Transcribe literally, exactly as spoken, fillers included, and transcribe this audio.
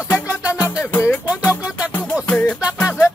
Você canta na T V, quando eu canto é com você, dá prazer.